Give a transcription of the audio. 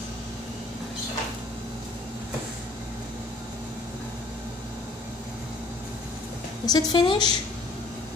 Is it finished?